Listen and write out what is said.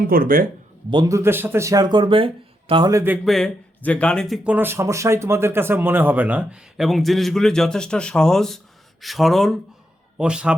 করবে, বন্ধুদের সাথে শেয়ার করবে, তাহলে দেখবে যে গাণিতিক কোনো সমস্যাই তোমাদের কাছে মনে হবে না এবং জিনিসগুলি যথেষ্ট সহজ, সরল ও।